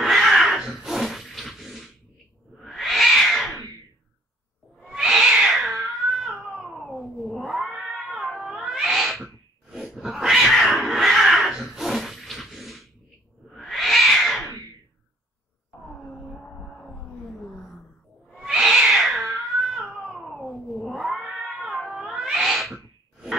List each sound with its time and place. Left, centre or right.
0.0 s a sound: centre
2.5 s cat: centre
4.8 s cat: centre
18.5 s cat: centre